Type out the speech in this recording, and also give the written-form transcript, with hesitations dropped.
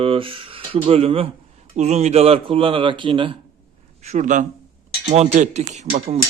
Şu bölümü uzun vidalar kullanarak yine şuradan monte ettik. Bakın bu.